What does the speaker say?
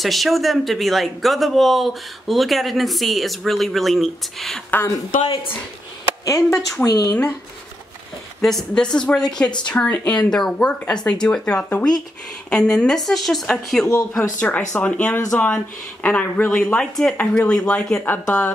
To show them, to be like, go to the wall, look at it and see is really, really neat. But in between, this is where the kids turn in their work as they do it throughout the week. And then this is just a cute little poster I saw on Amazon and I really liked it. I really like it above.